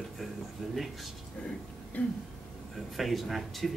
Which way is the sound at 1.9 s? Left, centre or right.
Left.